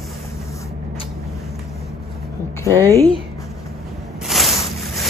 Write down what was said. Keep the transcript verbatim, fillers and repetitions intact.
Okay.